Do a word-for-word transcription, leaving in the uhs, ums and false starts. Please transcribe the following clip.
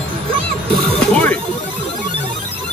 おい。